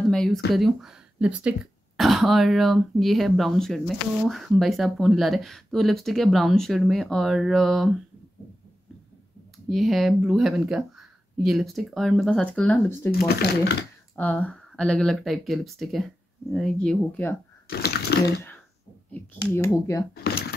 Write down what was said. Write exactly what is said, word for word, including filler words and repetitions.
मैं यूज़ कर रही हूँ लिपस्टिक और ये है ब्राउन शेड में। तो भाई साहब फ़ोन हिला रहे, तो लिपस्टिक है ब्राउन शेड में और ये है ब्लू हेवन का ये लिपस्टिक। और मेरे पास आजकल ना लिपस्टिक बहुत सारे अलग अलग टाइप के लिपस्टिक है। ये हो गया, फिर एक ये हो गया।